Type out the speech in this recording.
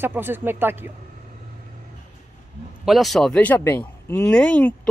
Mostrar pra vocês como é que tá aqui, ó. Olha só, veja bem, nem